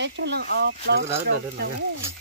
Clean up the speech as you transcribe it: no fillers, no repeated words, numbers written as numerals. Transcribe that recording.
Cho lần off. Đó.